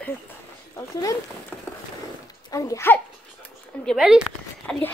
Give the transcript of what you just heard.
Okay then. I get hyped. I get ready. I get.